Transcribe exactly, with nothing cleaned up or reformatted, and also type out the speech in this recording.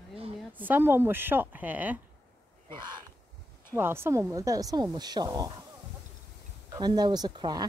Someone was shot here. Well, someone, someone was shot, and there was a crash.